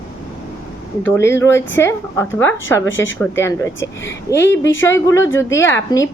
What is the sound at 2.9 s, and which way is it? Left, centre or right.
Speech, left.